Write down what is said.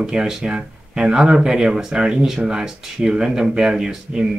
Gaussian, and other variables are initialized to random values in